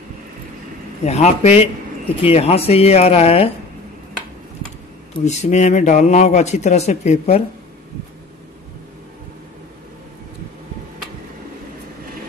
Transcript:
यहाँ पे देखिए, यहाँ से ये आ रहा है, तो इसमें हमें डालना होगा अच्छी तरह से पेपर।